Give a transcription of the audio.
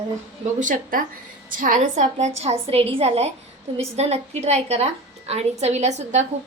बघू शकता, छान असा आपला छास रेडी झाला आहे. तुम्हीसुद्धा नक्की ट्राय करा आणि चवीलासुद्धा खूप.